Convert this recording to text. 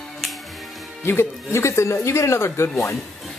You get another good one.